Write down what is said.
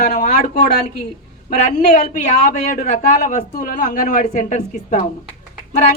ఆడుకోవడానికి మరి అన్ని కలిపి 57 రకాల వస్తువులను అంగన్వాడీ సెంటర్స్కి ఇస్తా ఉన్నాం. మరి.